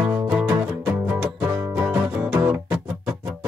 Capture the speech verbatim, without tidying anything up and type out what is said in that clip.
(no speech)